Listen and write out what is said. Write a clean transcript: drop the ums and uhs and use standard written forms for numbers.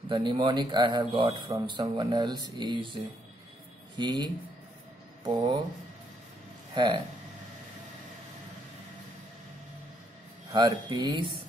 The mnemonic I have got from someone else is he, po, hai. Herpes.